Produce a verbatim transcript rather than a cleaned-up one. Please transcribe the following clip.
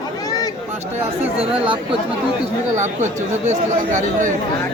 পাঁচটায় আছে, যেভাবে লাভ করছে, মানে দুই তিনশো টাকা লাভ করছে, ওভাবে বেচলে আমার গাড়ি ভাড়া।